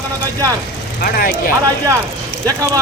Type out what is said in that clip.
11, 11.5, 51.